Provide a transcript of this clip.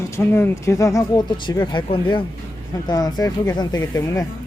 저는 계산하고 또 집에 갈 건데요. 일단 셀프 계산대기 때문에.